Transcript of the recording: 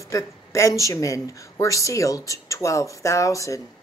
Benjamin were sealed 12,000.